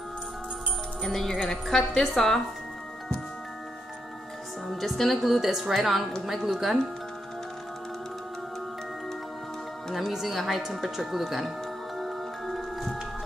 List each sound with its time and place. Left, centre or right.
1.0 s a woman's voice: centre
4.6 s a woman's voice: centre
10.1 s a woman's voice: centre
12.0 s music: centre